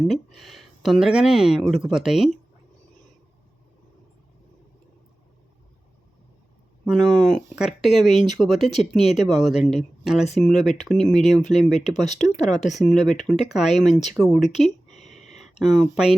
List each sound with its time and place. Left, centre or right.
0.3 s speech: centre
6.8 s speech: centre
12.0 s speech: left
13.1 s speech: centre
14.8 s a sound: left
15.3 s speech: centre